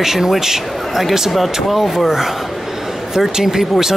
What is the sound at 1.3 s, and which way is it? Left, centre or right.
Speech, centre.